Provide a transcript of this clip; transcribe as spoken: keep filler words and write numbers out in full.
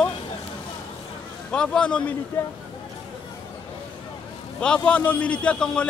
Bravo à nos militaires. Bravo à nos militaires congolais.